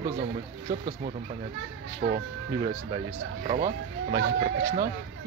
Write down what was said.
Образом мы четко сможем понять, что Библия всегда есть права, она гиперточна.